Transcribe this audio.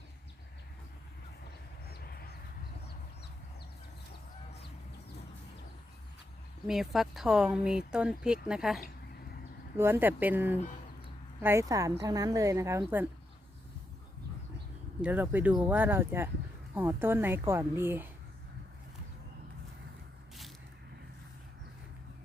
มีฟักทองมีต้นพริกนะคะ ล้วนแต่เป็น ไร้สารทั้งนั้นเลยนะคะเพื่อนๆ เดี๋ยวเราไปดูว่าเราจะห่อต้นไหนก่อนดี